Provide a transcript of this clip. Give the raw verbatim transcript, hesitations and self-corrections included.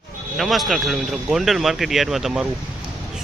નમસ્કાર ખેડૂત મિત્રો, ગોંડલ માર્કેટ યાર્ડમાં તમારું.